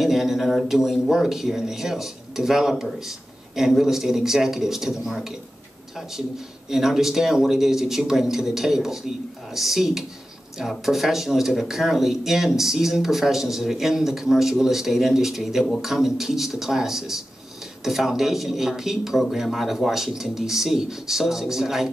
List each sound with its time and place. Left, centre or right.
0.0 s speech: centre
6.7 s speech: centre